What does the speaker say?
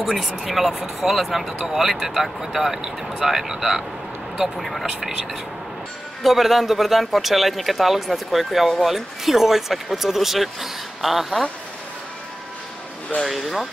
Dugo nisam snimala food haul, znam da to volite, tako da idemo zajedno da dopunimo naš frižider. Dobar dan, dobar dan, počeo je letnji katalog, znate koliko ja ovo volim. I ovo svaki put se oduševim. Aha. Da vidimo.